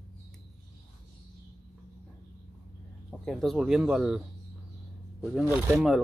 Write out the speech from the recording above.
Ok, entonces volviendo al tema de lo